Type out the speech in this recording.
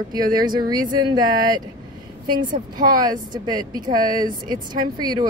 Scorpio, there's a reason that things have paused a bit, because it's time for you to